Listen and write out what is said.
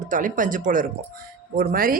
கொடுத்தாலும் பஞ்சு போல் இருக்கும். ஒரு மாதிரி.